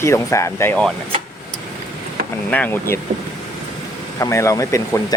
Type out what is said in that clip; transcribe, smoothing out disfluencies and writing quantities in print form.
ขี้สงสารใจอ่อนน่ะ มันน่าหงุดหงิด ทำไมเราไม่เป็นคนใจ